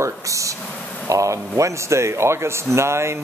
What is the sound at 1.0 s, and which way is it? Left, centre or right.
Speech, right.